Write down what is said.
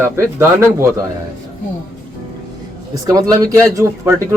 यहाँ पे दानंग बहुत आया है। इसका मतलब क्या है, जो पर्टिकुलर।